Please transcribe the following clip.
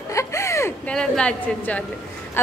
गलत बात छै। चल।